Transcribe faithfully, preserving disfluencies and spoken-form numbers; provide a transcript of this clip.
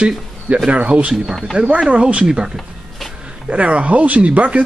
See, yeah, there are holes in the bucket. And why there are holes in the bucket? Yeah, there are holes in the bucket.